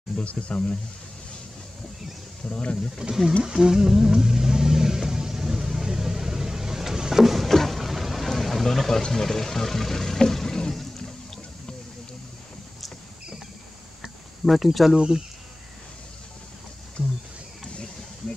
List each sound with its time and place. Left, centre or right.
0.2 s speech: left
2.5 s speech: left
3.0 s speech: centre
3.6 s vehicle: centre
7.4 s boat: centre
8.6 s speech: centre
14.4 s speech: centre
15.0 s speech: centre